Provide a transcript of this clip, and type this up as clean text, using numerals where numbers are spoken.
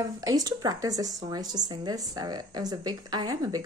I used to practice this song. I used to sing this. I am a big